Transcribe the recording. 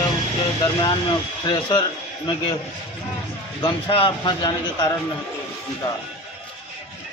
उसके दरमियान में थ्रेसर में के गमछा फंस जाने के कारण उनका।